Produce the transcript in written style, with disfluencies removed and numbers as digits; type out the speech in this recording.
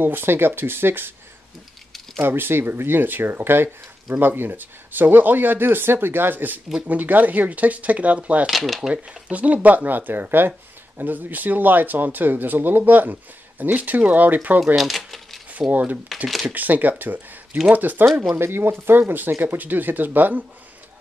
Will sync up to 6 receiver units here, okay? Remote units. So all you gotta do is simply, guys, is when you got it here, you take it out of the plastic real quick. There's a little button right there, okay? And you see the lights on too. There's a little button. And these two are already programmed to sync up to it. If you want the third one, maybe you want the third one to sync up. What you do is hit this button.